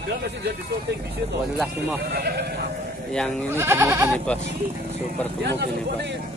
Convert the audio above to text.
18 lima. Yang ini gemuk ini, Bos. Super gemuk ini, Bos.